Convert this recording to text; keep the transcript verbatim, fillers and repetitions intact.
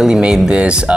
Really made this uh,